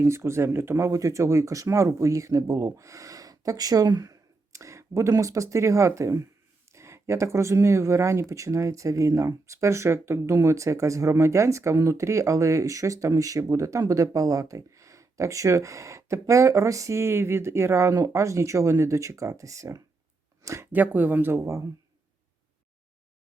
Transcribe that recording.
Українську землю, то, мабуть, оцього і кошмару б у їх не було. Так що будемо спостерігати. Я так розумію, в Ірані починається війна. Спершу, як так думаю, це якась громадянська внутрі, але щось там іще буде. Там буде палати. Так що тепер Росії від Ірану аж нічого не дочекатися. Дякую вам за увагу.